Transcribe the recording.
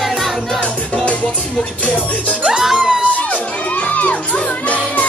아름다운 너의 버팀목이 되어 지켜주는 시청에게 맡기면 돼.